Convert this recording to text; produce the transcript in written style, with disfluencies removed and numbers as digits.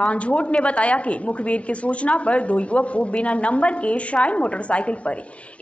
लांझोट ने बताया कि मुखबिर की सूचना पर दो युवक को बिना नंबर के शाइन मोटरसाइकिल पर